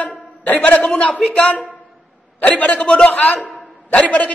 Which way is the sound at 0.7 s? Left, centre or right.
Left.